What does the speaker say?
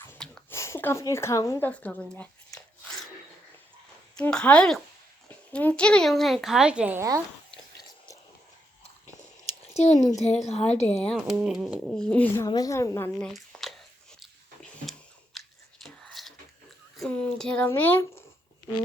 갑자기 가운데었어, 근데. 가을, 찍은 영상이 가을이에요. 찍은 영상이 가을이에요. 남의 사람 많네. 제가 매일.